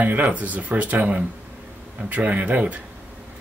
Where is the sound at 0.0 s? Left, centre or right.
Right.